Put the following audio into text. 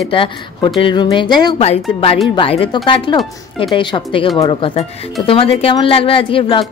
এটা হোটেল রুমে, যাই হোক বাড়ির বাইরে তো কাটলো, এটাই সব থেকে বড় কথা। তো তোমাদের কেমন লাগলো আজকে ব্লগ?